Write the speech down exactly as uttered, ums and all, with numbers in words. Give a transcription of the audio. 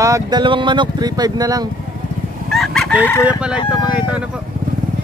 Pag dalawang manok, three five na lang. Kay kuya pala ito mga ito, ano po.